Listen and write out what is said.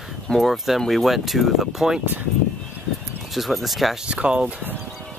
More of them. We went to the point, which is what this cache is called.